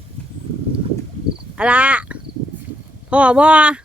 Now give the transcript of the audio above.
อะละ พ้อบ่